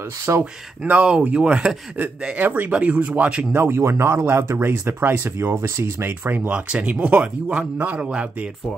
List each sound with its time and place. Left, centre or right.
0.4 s speech: centre
3.5 s speech: right
4.6 s speech: right
6.0 s speech: right